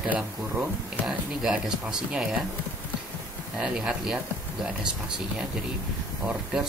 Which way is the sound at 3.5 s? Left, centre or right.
Centre.